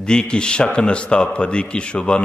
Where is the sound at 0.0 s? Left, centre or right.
Centre.